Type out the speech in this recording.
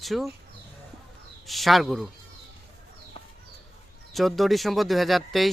কিছু ষাঁড় গরু। 14 ডিসেম্বর 2023।